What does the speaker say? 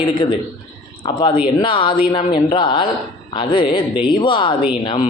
இருக்குது. அப்போ அது என்ன ஆதீனம் என்றால் அது தெய்வ ஆதீனம்.